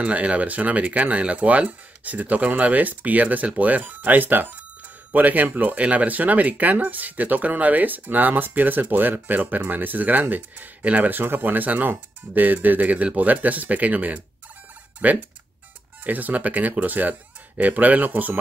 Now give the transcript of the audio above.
En la versión americana, en la cual si te tocan una vez pierdes el poder. Ahí está. Por ejemplo, en la versión americana, si te tocan una vez, nada más pierdes el poder, pero permaneces grande. En la versión japonesa no. Desde el poder te haces pequeño, miren. ¿Ven? Esa es una pequeña curiosidad. Pruébenlo con su